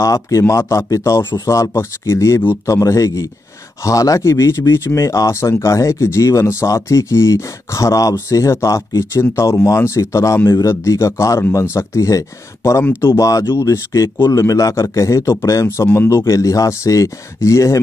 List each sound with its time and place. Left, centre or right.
0.0 s speech: left
13.0 s speech: left
13.3 s speech: left